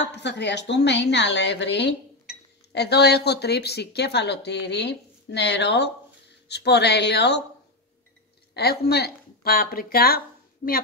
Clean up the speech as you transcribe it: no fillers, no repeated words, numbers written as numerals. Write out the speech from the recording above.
Που θα χρειαστούμε είναι αλεύρι. Εδώ έχω τρίψει κεφαλοτύρι, νερό, σπορέλαιο, έχουμε πάπρικα, μία.